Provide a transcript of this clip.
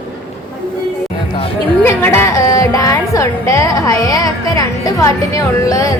ഇന്ന് ഞങ്ങളുടെ ഡാൻസ് ഉണ്ട്. ഹയ ഒക്കെ രണ്ട് പാട്ടിനേ ഉള്ളു.